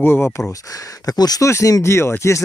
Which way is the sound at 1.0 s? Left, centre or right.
Left.